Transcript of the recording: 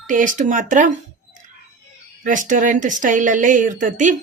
Taste ಮಾತ್ರ restaurant ಸ್ಟೈಲಲ್ಲೇ ಇರ್ತೈತಿ.